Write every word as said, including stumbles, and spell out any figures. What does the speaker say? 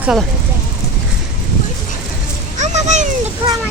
Bakalım. Ama ben de.